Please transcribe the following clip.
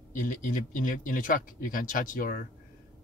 In the truck, you can charge your.